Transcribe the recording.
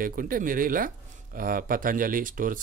లేకుంటే మీరు ఇలా పతంజలి స్టోర్స్.